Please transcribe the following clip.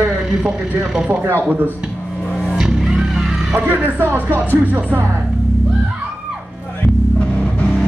And you fucking jam the fuck out with us. Again, this song's called Choose Your Side.